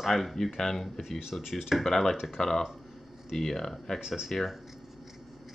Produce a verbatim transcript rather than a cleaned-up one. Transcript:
I, you can if you so choose to, but I like to cut off the uh, excess here.